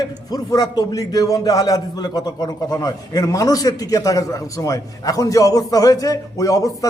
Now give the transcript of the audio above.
ফুরফুরা তবলিগ দেওবন্দে আহলে হাদিস বলে কোনো কথা নয়। এখানে মানুষের টিকে থাকার এখন সময়। এখন যে অবস্থা হয়েছে ওই অবস্থা।